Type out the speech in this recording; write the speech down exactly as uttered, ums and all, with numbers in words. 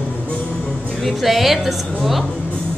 Did we play at the school?